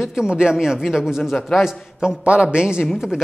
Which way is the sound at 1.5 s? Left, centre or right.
Centre.